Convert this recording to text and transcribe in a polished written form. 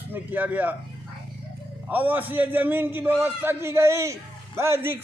में किया गया। आवासीय जमीन की व्यवस्था की गई। वैदिक।